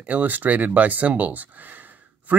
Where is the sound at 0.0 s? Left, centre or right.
Right.